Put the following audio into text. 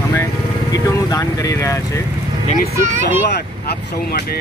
અમે કીટોનું દાન કરી રહ્યા છે, જેની શુભ શરૂઆત આપ સૌ માટે.